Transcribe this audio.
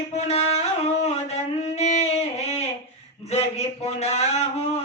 पुन्हा हो धन्य, जगी पुन्हा हो.